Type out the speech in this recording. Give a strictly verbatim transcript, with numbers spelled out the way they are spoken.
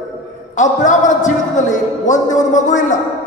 ಅಬ್ರಹಾಮನ ಜೀವಿತದಲ್ಲಿ ಒಂದೇ ಒಂದು ಮಗು ಇಲ್ಲ.